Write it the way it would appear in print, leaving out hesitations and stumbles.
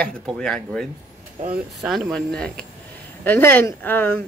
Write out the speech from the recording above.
To pull the anchor in. Oh, I've got sand on my neck. And then,